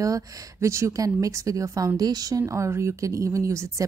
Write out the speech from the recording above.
Which you can mix with your foundation, or you can even use it separately.